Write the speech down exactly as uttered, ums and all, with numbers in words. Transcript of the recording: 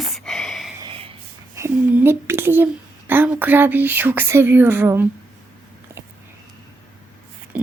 Ne bileyim, ben bu kurabiyeyi çok seviyorum.